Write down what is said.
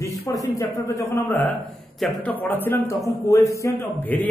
Dispersion চ্যাপ্টারটা যখন আমরা চ্যাপ্টারটা পড়াচ্ছিলাম তখন কোএফিসিয়েন্ট অফ।